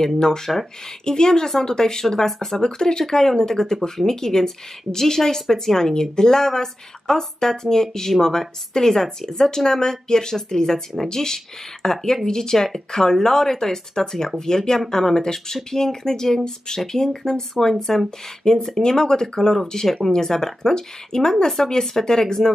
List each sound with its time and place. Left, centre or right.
0.5 s speech: centre
1.0 s speech: left; by 2.6 s centre
2.6 s speech: left; by 18.0 s centre
18.4 s speech: centre